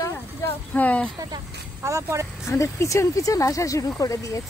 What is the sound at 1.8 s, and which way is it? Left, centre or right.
Speech, right.